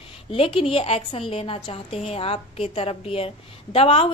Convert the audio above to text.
लेकिन ये एक्शन लेना चाहते हैं आपके तरफ डियर। दबाव।